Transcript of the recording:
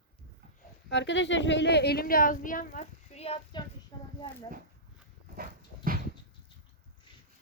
Arkadaşlar şöyle elimde az bir yem var. Şuraya atacağım, inşallah yerler.